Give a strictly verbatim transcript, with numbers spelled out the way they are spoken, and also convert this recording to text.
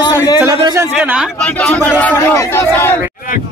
Celebrations కేనా?